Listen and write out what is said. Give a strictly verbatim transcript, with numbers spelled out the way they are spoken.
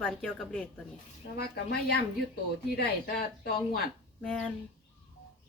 ฝันเกี่ยวกับเลขตัวนี้ แต่ว่าก็มาย้ำอยู่โตที่ได้แต่ตองวด แม่น